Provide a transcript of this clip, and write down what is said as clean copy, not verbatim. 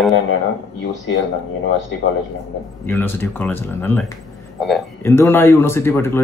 തന്നെയാണ്, UCL എന്നാണ്, University College London. University College London അല്ലേ? അതെ. എന്തുകൊണ്ടാണ് യൂണിവേഴ്സിറ്റി പർട്ടിക്കുലർ?